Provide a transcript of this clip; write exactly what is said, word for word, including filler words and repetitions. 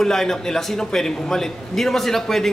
Lineup nila, sino pwedeng pumalit? Hindi naman sila pwedeng.